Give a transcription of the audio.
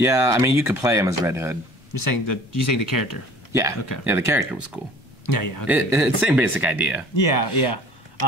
Yeah, I mean, you could play him as Red Hood. You're saying the character? Yeah. Okay. Yeah, the character was cool. Yeah. Okay. It's the same basic idea. Yeah.